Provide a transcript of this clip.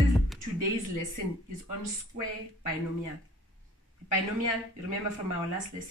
Today's lesson is on square binomial. Binomial, you remember from our last lesson,